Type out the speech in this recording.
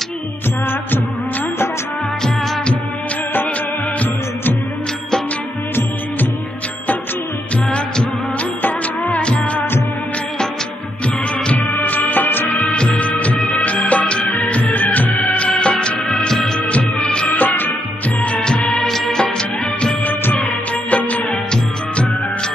किसी का कौन सहारा है, जुल्म की नगरी में किसी का कौन सहारा है।